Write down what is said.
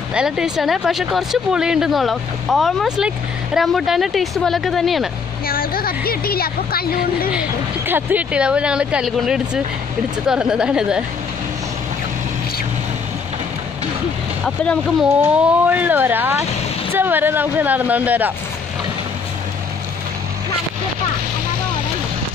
നല്ല ടേസ്റ്റാണ്, പക്ഷെ കുറച്ച് പുളിയുണ്ടെന്നുള്ളൂ. ഓൾമോസ്റ്റ് ലൈക്ക് റംബുട്ടാന്റെ ടേസ്റ്റ് പോലൊക്കെ തന്നെയാണ്. ഞങ്ങൾക്ക് കത്തി കിട്ടിയില്ല, അപ്പൊ കല്ലുകൊണ്ട് കത്തി കിട്ടിയില്ല, അപ്പോൾ ഞങ്ങൾ കല്ലുകൊണ്ട് ഇടിച്ച് ഇടിച്ച് തുറന്നതാണിത്. അപ്പൊ നമുക്ക് മുകളിൽ വരാം, അച്ഛൻ വരെ നമുക്ക് നടന്നുകൊണ്ട് വരാം.